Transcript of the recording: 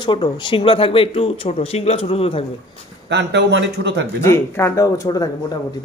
ছোট, শিংগুলা থাকবে একটু ছোট, শিংগুলা ছোট ছোট থাকবে। কানটাও মানে ছোট থাকবে না? জি, কানটাও ছোট থাকবে মোটামুটি।